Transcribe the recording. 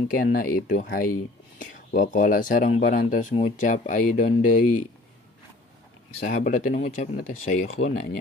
Kena itu hayy. Wa qala sareng parantos ngucap aidon deui saha berarti nu ngucapna teh syekhuna nya.